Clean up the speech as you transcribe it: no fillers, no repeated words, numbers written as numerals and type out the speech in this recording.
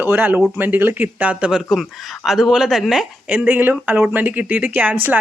ഓരോ അലോട്ട്മെൻറ്റുകൾ കിട്ടാത്തവർക്കും അതുപോലെ തന്നെ എന്തെങ്കിലും അലോട്ട്മെൻറ്റ് കിട്ടിയിട്ട് ക്യാൻസൽ.